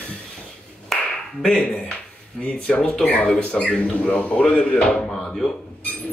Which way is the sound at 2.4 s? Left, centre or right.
Centre.